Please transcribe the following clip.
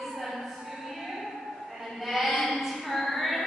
Them to you, and then turn.